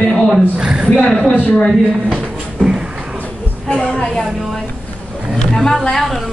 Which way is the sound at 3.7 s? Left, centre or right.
Left.